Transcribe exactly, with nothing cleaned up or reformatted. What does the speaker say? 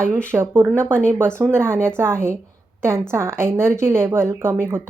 आयुष्य पूर्णपणे बसून राहण्याचं आहे त्यांचा एनर्जी लेवल कमी होतो.